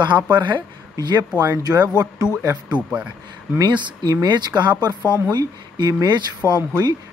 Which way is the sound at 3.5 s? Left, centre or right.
Right.